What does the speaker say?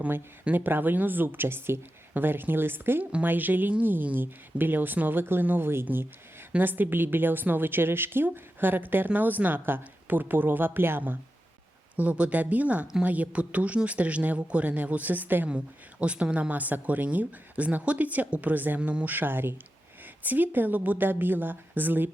Неправильно зубчасті. Верхні листки майже лінійні, біля основи клиновидні. На стеблі біля основи черешків характерна ознака – пурпурова пляма. Лобода біла має потужну стрижневу кореневу систему. Основна маса коренів знаходиться у приземному шарі. Цвіте лобода біла з липня.